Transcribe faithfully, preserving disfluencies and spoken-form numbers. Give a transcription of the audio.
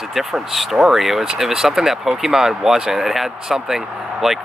A different story. It was it was something that Pokemon wasn't. It had something like